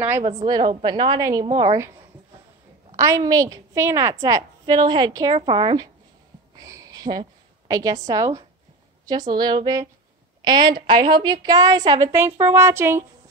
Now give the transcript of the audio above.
I was little, but not anymore. I make fan arts at Fiddlehead Care Farm. I guess so. Just a little bit. And I hope you guys have a thanks for watching.